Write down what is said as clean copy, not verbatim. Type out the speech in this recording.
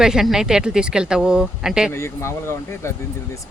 పేషెంట్ని అయితే ఎట్లా తీసుకెళ్తావు అంటే? ఇక మామూలుగా ఉంటే ఇట్లా దించులు.